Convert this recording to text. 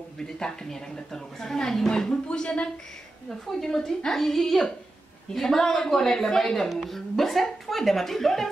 Bi di tàkk nii rek nga tëral ko sa. Xanaa lii mooy bul bouger nag. Foo jëmati? Yii yëpp. Yi balaa nga koo régler bay dem ba set, fooy demati? Doo dem.